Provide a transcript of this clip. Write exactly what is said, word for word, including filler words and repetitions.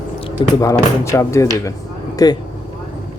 একটু ভালো মতন চাপ দিয়ে দেবেন। ওকে।